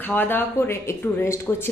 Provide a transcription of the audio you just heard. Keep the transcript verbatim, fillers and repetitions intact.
খাওয়া দাওয়া করে একটু রেস্ট করছি।